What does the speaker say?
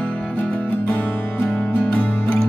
(no speech)